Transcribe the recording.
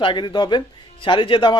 আগে দিতে হবে। শাড়ি যে দাম।